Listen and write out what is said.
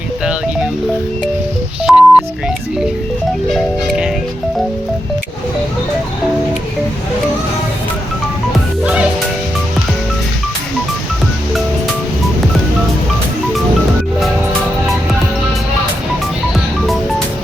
Me tell you, shit is crazy. Okay?